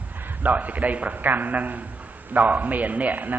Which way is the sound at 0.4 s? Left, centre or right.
Right.